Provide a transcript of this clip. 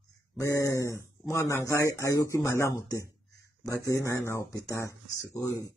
Mais mwana ngai ayoki malamu te, bakei na ye na hôpital sikoyo.